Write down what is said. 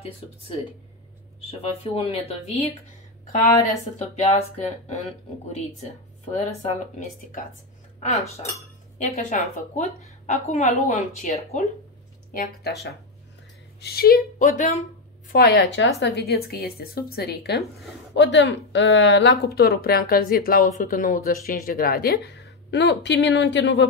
Subțiri. Și va fi un medovic care să topească în guriță, fără să-l mestecați. Așa. Ia că așa am făcut. Acum luăm cercul. Ia cât așa. Și o dăm foaia aceasta, vedeți că este subțirică. O dăm la cuptorul preancălzit la 195 de grade. Nu, pe minute nu vă